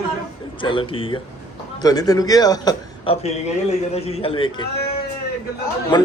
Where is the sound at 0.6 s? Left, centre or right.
Centre.